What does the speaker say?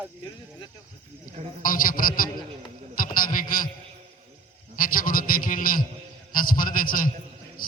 गावचे प्रथम नागरिक यांच्याकडून देखील या स्पर्धेचं.